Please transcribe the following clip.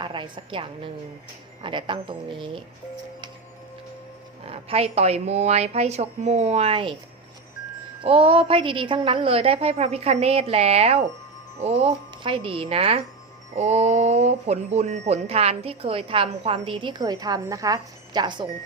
อะไรสักอย่างหนึ่งเดี๋ยวตั้งตรงนี้ ไพ่ต่อยมวยไพ่ชกมวย โอ้ไพ่ดีๆทั้งนั้นเลยได้ไพ่พระพิฆเนศแล้ว โอ้ไพ่ดีนะ โอ้ผลบุญผลทานที่เคยทำความดีที่เคยทำนะคะ จะส่ง